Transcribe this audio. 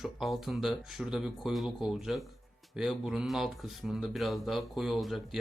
Şu altında şurada bir koyuluk olacak veya burunun alt kısmında biraz daha koyu olacak.